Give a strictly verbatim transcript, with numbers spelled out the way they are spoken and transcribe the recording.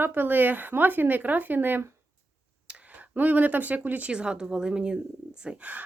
Трапили мафіни, крафіни. Ну і вони там ще кулічі згадували мені цей.